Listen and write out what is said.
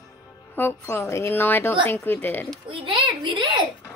Hopefully. No, I don't think we did. We did. We did.